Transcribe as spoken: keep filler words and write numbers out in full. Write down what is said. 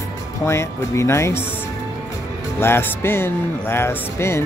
Plant would be nice. Last spin, last spin.